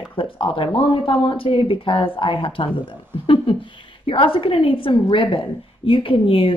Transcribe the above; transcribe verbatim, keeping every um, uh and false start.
Clips all day long if I want to, because I have tons of them. You're also gonna need some ribbon. You can use